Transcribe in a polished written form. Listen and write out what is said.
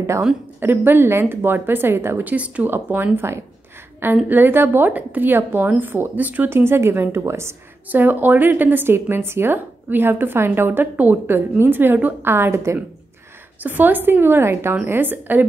Down ribbon length bought by Sarita, which is 2 upon 5, and Lalita bought 3 upon 4. These two things are given to us. So I have already written the statements here. We have to find out the total, means we have to add them. So first thing we will write down is